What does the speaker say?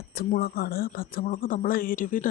പച്ചമുളകാണ്. പച്ചമുളക് നമ്മൾ എരിവിന്.